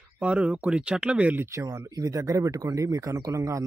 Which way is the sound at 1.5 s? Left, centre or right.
Right.